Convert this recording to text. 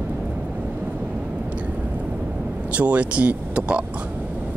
懲役とか。